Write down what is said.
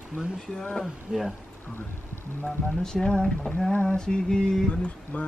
Manusia. Ya. Manusia mengasihi.